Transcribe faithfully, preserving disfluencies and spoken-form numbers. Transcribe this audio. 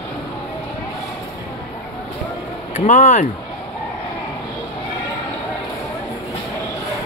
Come on.